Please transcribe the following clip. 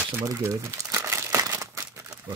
Somebody good.